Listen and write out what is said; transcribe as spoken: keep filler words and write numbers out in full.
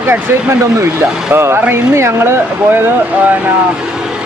Excitement ഒന്നും ഇല്ല. ആ. കാരണം ഇന്ന് ഞങ്ങൾ പോയത് പിന്നെ.